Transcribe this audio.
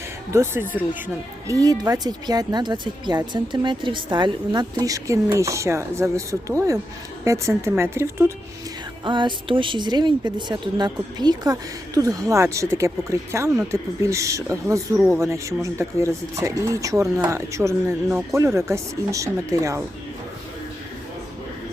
Досить зручно. І 25 на 25 см сталь, вона трішки нижча за висотою, 5 см тут. 106 гривень 51 копійка. Тут гладше таке покриття, воно типу більш глазуроване, якщо можна так виразитися, і чорного кольору, якийсь інший матеріал.